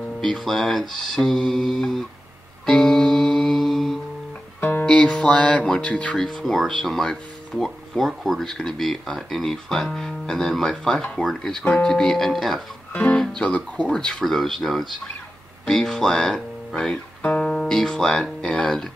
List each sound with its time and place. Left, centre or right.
0.2 s speech: centre
2.6 s music: centre
4.6 s music: left
4.8 s speech: centre
6.1 s speech: centre
17.2 s speech: centre